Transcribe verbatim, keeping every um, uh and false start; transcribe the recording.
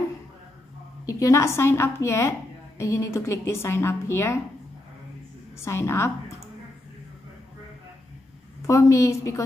If you're not signed up yet, you need to click this sign up here. Sign up. For me, it's because